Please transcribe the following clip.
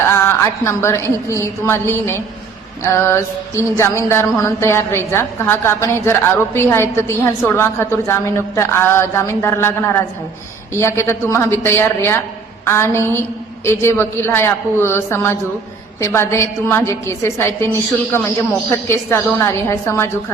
8 number की तुम्हाला लिहिणे ती जामीनदार म्हणून तयार रही जा. कहा का आपण हे जर आरोपी आहेत तर ती सोडवा खातूर जामीनदार लागणारच आहे. या के तर तुम्हा बी तयार रहा. आणि हे जे वकील आहे आपू समाजू ते बादे तुम्हा जे केसेस आहेत ते निशुल्क म्हणजे मोफत केस चालवणारी आहे समाजू.